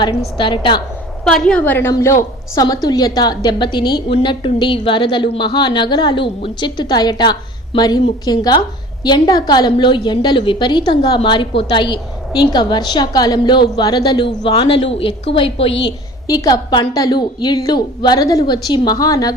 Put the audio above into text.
మరణిస్తారట. పర్యావరణంలో సమతుల్యత దెబ్బతిని ఉన్నట్టుండి వరదలు మహానగరాలు ముంచెత్తుతాయట. మరీ ముఖ్యంగా ఎండాకాలంలో ఎండలు విపరీతంగా మారిపోతాయి. ఇంకా వర్షాకాలంలో వరదలు, వానలు ఎక్కువైపోయి ఇక పంటలు, ఇళ్ళు వరదలు వచ్చి.